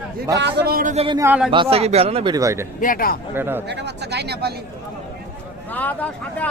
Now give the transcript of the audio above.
বাচ্চা কি বেটা না বেটি ভাইটা? বেটা। বেটা। বেটা বাচ্চা গাই নেপালি। দাদা সাথে।